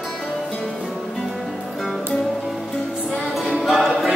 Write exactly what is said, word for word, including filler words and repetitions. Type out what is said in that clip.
Standing by the